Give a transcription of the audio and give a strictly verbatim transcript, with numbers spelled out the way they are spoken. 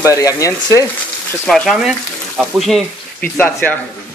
Jagnięcy przysmażamy, a później w pistacjach.